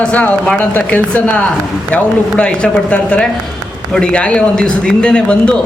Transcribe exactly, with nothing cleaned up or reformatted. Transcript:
ಸಹ ಅವ್ರು ಮಾಡೋಂಥ ಕೆಲಸನ ಯಾವಾಗಲೂ ಕೂಡ ಇಷ್ಟಪಡ್ತಾ ಇರ್ತಾರೆ. ನೋಡಿ, ಈಗಾಗಲೇ ಒಂದು ದಿವಸದ ಹಿಂದೆನೇ ಬಂದು.